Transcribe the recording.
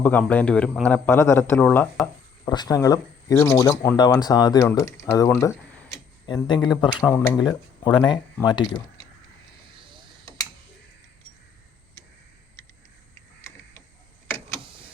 Complaint വരും. അങ്ങനെ പലതരത്തിലുള്ള പ്രശ്നങ്ങളും ഇതുമൂലം ഉണ്ടാവാൻ സാധ്യതയുണ്ട്. അതുകൊണ്ട് എന്തെങ്കിലും പ്രശ്നമുണ്ടെങ്കിൽ ഉടനെ മാറ്റിക്കോ.